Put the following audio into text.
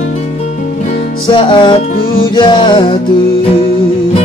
Saat ku jatuh.